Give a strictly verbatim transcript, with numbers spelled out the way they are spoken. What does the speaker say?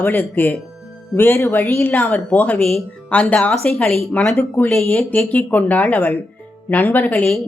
அவளுக்கு. வேறு வழியில்லாமற் போகவே அந்த ஆசைகளை மனதுக்குள்ளேயே தேக்கிக் கொண்டாள் அவள். நண்பர்களே.